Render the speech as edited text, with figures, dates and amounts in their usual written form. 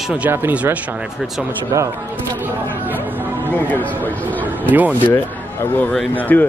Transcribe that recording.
Japanese restaurant I've heard so much about. You won't get a spicy chicken. You won't do it. I will right now. Do it.